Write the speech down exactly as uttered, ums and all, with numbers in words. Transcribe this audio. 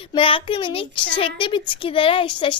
Meraklı minik çiçekli bitkilere eşleşti.